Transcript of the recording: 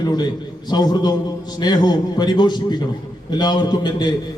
സൗഹൃദവും സ്നേഹവും പരിപോഷിപ്പിക്കണം. എല്ലാവർക്കും എന്റെ